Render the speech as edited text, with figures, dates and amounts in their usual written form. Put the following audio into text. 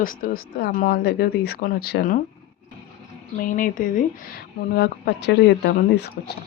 వస్తూ వస్తూ అమ్మ వాళ్ళ దగ్గర తీసుకొని వచ్చాను. మెయిన్ అయితే ఇది మునగాకు పచ్చడి చేద్దామని తీసుకొచ్చాను.